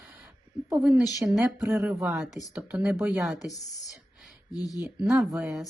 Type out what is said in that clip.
Повинна ще не пририватись, тобто не боятись її навести.